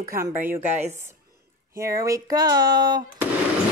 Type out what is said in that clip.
Cucumber, you guys. Here we go.